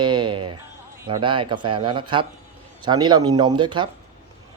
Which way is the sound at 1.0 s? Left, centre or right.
Centre.